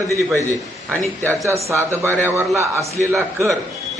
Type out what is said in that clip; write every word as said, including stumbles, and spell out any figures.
दिली पाहिजे आणि त्याच्या सातबाऱ्यावरला असलेला कर.